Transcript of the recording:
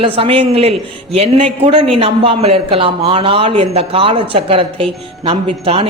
சமயங்களில் என்னை கூட நீ நம்பாமல் இருக்கலாம், ஆனால் இந்த கால சக்கரத்தை நம்பித்தான்.